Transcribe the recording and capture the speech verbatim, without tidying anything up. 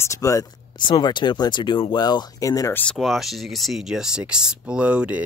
But some of our tomato plants are doing well, and then our squash, as you can see, just exploded.